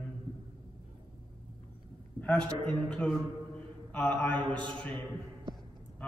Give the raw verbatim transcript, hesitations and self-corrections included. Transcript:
Hashtag include uh, I O stream.